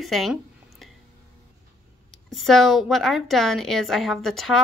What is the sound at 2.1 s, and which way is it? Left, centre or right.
Speech, centre.